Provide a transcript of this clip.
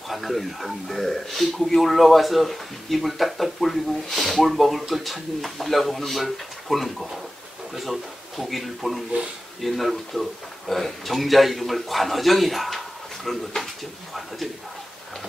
관어래라. 그 고기 올라와서 입을 딱딱 벌리고 뭘 먹을 걸 찾으려고 하는 걸 보는 거. 그래서 고기를 보는 거 옛날부터 정자 이름을 관어정이라 그런 것도 있죠. 관어정이라.